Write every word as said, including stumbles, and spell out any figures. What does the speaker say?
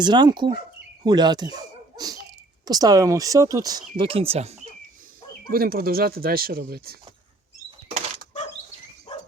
Зранку гуляти. Поставимо все тут до кінця. Будемо продовжувати далі робити.